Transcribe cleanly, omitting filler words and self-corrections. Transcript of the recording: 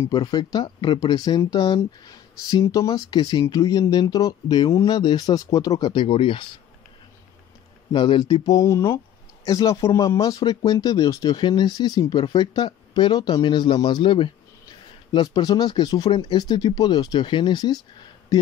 Imperfecta representan síntomas que se incluyen dentro de una de estas cuatro categorías. La del tipo 1 es la forma más frecuente de osteogénesis imperfecta, pero también es la más leve. Las personas que sufren este tipo de osteogénesis